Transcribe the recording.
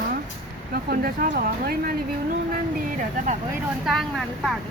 บางคนจะชอบบอกว่าเฮ้ยมารีวิวนู่นนั่นดีเดี๋ยวจะแบบเฮ้ยโดนจ้างมาหรือเปล่า